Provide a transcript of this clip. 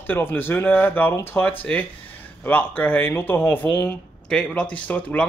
of een zoon daar rondgaat, hè. Wel, kun je je auto gaan volgen, kijken waar dat die staat, hoe lang.